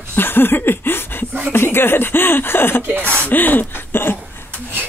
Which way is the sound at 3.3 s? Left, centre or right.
Left.